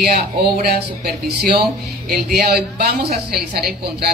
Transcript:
Obra, supervisión. El día de hoy vamos a socializar el contrato.